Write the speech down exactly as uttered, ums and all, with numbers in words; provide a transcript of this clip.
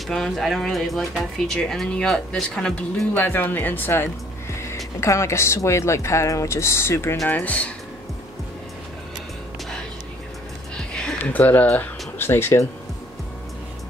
Bones. I don't really like that feature. And then you got this kind of blue leather on the inside and kind of like a suede like pattern, which is super nice. Is that uh, snakeskin?